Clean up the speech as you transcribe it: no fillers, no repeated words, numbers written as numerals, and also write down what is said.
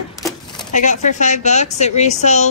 I got for $5. It resells.